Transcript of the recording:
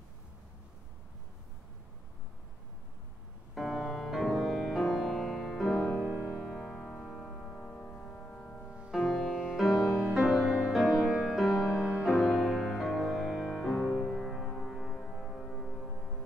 (no speech)